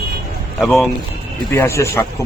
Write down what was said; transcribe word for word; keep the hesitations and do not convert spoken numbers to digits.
এবং ইতিহাসের সাক্ষ্য।